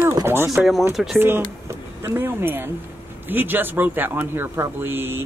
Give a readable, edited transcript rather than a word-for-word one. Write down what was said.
I want to say a month or two. See, the mailman, he just wrote that on here probably.